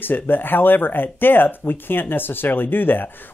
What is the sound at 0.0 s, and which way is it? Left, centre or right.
Speech, left.